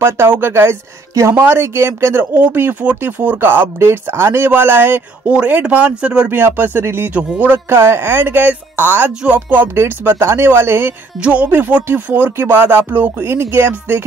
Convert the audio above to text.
पता होगा गाइस कि हमारे गेम के अंदर OB44 का अपडेट्स आने वाला है और एडवांस सर्वर भी यहाँ पर से रिलीज हो रखा है। एंड गाइस आज जो आपको अपडेट्स बताने वाले हैं जो OB44 के बाद आप लोगों को इन गेम्स देखने